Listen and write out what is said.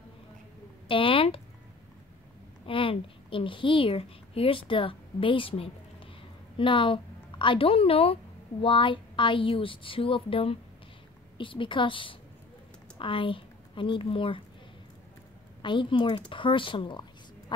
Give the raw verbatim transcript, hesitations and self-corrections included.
And, and in here, here's the basement. Now, I don't know why I use two of them. It's because I, I need more, I need more personalized.